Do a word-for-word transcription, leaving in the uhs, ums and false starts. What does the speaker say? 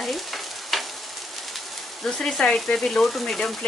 दूसरी साइड पे भी लो to medium flame.